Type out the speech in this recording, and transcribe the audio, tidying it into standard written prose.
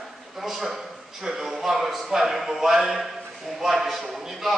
Потому что это у мамы в спальне умывальник, у бати что, унитаз.